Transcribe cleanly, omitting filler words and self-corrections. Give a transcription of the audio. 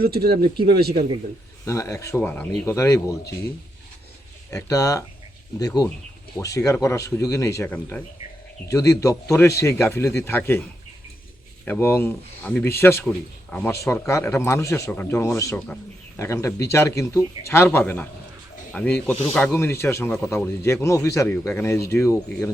গাফিলতিটা আপনি কিভাবে স্বীকার করবেন? না না, 100 বার আমি এই কথাটাই বলছি। একটা দেখুন, অস্বীকার করার সুযোগই নেই সেখানটায়। যদি দপ্তরের সেই গাফিলতি থাকে, এবং আমি বিশ্বাস করি আমার সরকার এটা মানুষের সরকার, জনগণের সরকার, এখানটা বিচার কিন্তু ছাড় পাবে না। আমি কতটুকু আগেও মিনিস্টারের সঙ্গে কথা বলেছি, যে কোনো অফিসারই হোক, এখানে এসডিও হোক, এখানে।